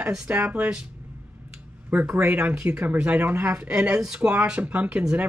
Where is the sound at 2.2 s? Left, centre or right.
Centre.